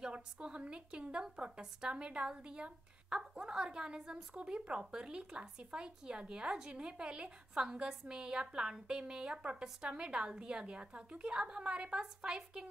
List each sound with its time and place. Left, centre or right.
0.0 s a woman's voice: centre